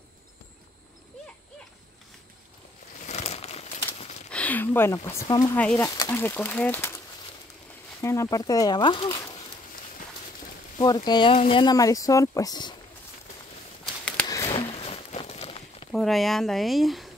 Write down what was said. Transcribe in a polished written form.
Bueno, pues vamos a ir a recoger en la parte de abajo, porque allá donde anda Marisol, pues por allá anda ella.